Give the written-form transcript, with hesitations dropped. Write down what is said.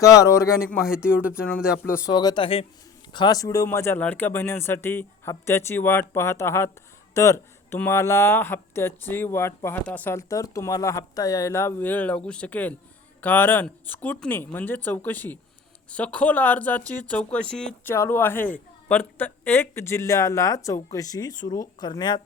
नमस्कार, ऑर्गॅनिक माहिती यूट्यूब चॅनलमध्ये आपलं स्वागत आहे. खास व्हिडिओ माझ्या लाडक्या बहिणींसाठी. हप्त्याची वाट पाहत आहात तर तुम्हाला हप्त्याची वाट पाहत असाल तर तुम्हाला हप्ता यायला वेळ लागू शकेल, कारण स्क्रुटनी म्हणजे चौकशी, सखोल अर्जाची चौकशी चालू आहे. प्रत्येक जिल्ह्याला चौकशी सुरू करण्यात.